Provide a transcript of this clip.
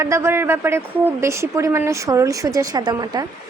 দাবারের ব্যাপারে খুব বেশি পরিমাণে সরল সোজা সাদামাটা।